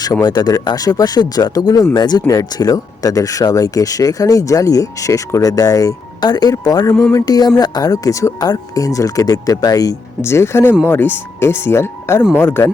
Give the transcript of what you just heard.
সময় তাদের আশেপাশে যতগুলো ম্যাজিক নাইট ছিল তাদের সবাইকে সেখানেই জ্বালিয়ে শেষ করে দেয়। আর এর পরের মোমেন্টেই আমরা আরো কিছু আর্ক এঞ্জেলকে দেখতে পাই, যেখানে মরিস, এসিয়াল আর মর্গান।